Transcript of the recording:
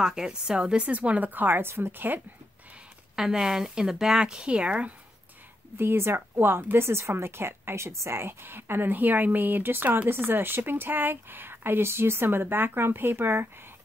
Pocket. So this is one of the cards from the kit. And then in the back here, these are, well, this is from the kit, I should say. And then here I made just on, this is a shipping tag. I just used some of the background paper.